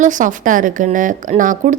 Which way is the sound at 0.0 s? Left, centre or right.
Right.